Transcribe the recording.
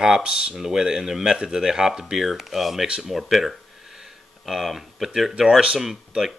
Hops and the way that and the method that they hop the beer makes it more bitter. But there are some like